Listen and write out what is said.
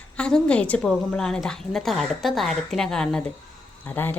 അതും കഴിച്ച് പോകുമ്പോഴാണ് ഇതാ ഇന്നത്തെ അടുത്ത താരത്തിനെ കാണുന്നത്. അതാരാ?